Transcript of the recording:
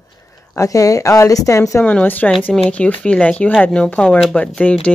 Okay, all this time someone was trying to make you feel like you had no power, but they